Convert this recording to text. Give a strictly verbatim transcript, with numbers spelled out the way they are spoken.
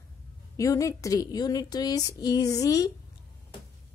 Unit three. Unit three is easy.